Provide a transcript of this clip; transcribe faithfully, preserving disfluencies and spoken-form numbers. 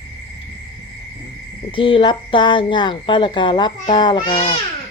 บางทีหลับตาย่างไปแล้วก็หลับตาแล้วก็